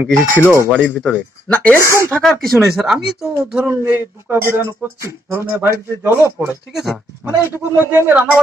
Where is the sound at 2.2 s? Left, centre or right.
Centre.